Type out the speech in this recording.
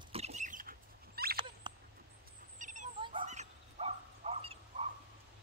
Come on, Bones.